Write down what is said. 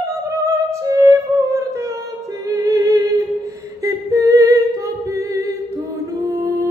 Abbracci forte a te e petto a petto.